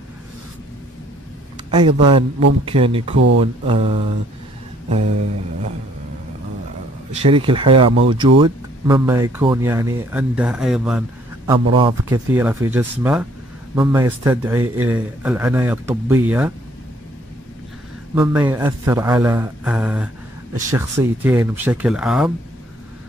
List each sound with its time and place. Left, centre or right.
1.7 s speech: centre
7.1 s speech: centre
11.5 s a man's voice: centre
18.1 s a man's voice: centre